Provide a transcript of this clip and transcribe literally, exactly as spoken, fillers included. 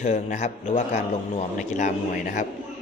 ชิงนะครับ หรือว่าการลงนวมในกีฬามวยนะครับ